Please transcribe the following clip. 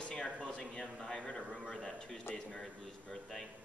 Sing our closing hymn, I heard a rumor that Tuesday's Mary Lou's birthday.